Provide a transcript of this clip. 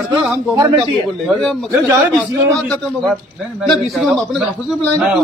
हम गवर्नमेंट का अप्रूवल लेंगे, हम नहीं, जाना बीसी को। बात खत्म हो गई। ना, बीसी को हम अपने ऑफिस में बुलाएंगे।